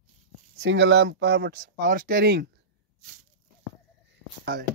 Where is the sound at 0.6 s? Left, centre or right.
Right.